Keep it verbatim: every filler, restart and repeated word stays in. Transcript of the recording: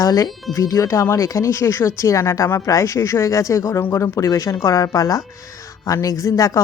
তাহলে ভিডিওটা আমার এখানেই শেষ হচ্ছে। রান্নাটা আমার প্রায় শেষ হয়ে গেছে, গরম গরম পরিবেশন করার পালা। আর নেক্সট দিন দেখা।